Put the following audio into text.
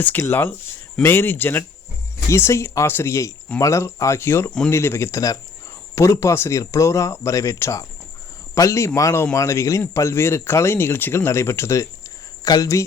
பிரிஸ்கில்லால், மேரி Janet, இசை ஆசிரியை மலர் ஆகியோர் முன்னிலை வகித்தனர். பொறுப்பாசிரியர் புளோரா வரவேற்றார். பள்ளி மாணவ மாணவிகளின் பல்வேறு கலை நிகழ்ச்சிகள் நடைபெற்றது. கல்வி.